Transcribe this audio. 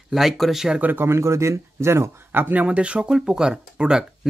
Like করে, share করে, comment করে দিন, যেন আপনি আমাদের সকল প্রকার প্রোডাক্ট।